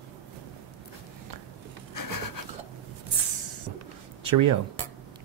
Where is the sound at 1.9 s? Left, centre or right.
Left.